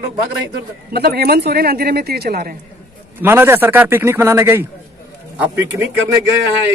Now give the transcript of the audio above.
लोग भाग रहे हैं इधर उधर। मतलब हेमंत सोरेन अंधेरे में तीर चला रहे हैं। माना जाए सरकार पिकनिक मनाने गई। आप पिकनिक करने गए हैं।